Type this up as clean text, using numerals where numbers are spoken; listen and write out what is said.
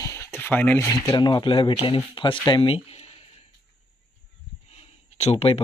तर फायनली मित्रांनो आपल्याला भेटले आणि फर्स्ट टाईम मी चोपई.